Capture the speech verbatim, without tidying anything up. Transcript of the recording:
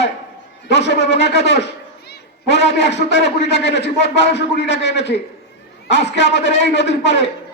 দশম এবং একাদশ, পরে আমি একশো তেরো কোটি টাকা এনেছি, মোট বারোশো কোটি টাকা এনেছি। আজকে আমাদের এই নদীর পারে।